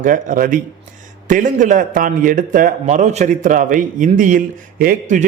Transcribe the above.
ரதி. தெலுங்குல தான் எடுத்த மரோ சரித்ராவை இந்தியில் ஏக் துஜே.